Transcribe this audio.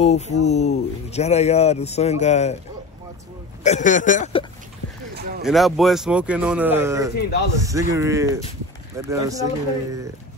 Food, Jada, the sun god. And that boy smoking on a cigarette. That damn cigarette.